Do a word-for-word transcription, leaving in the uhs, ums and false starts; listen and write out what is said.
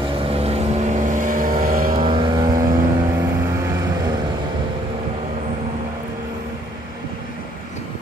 (no speech)